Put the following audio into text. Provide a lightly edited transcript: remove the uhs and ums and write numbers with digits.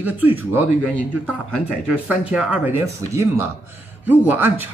一个最主要的原因就大盘在这3200点附近嘛。如果按常